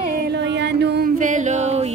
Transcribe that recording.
לא ינום ולא.